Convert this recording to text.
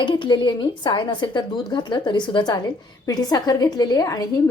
घेतलेली आहे मी, साय नसेल तर दूध घातलं तरीसुद्धा चालेल. पिठी साखर घेतलेली आहे आणि ही.